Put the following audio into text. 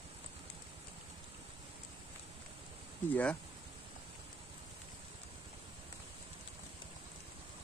Ia.